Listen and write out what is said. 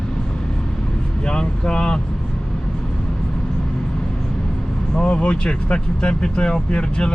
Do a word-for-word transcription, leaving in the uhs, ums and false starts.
Janka. No Wojciech, w takim tempie to ja opierdzielę.